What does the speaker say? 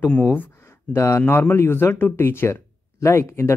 To move the normal user to teacher. Like in the